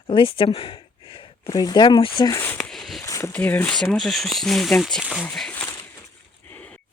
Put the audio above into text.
Листям пройдемося, подивимося, може, щось знайдемо цікаве.